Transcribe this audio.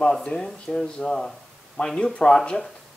About doing. Here's my new project.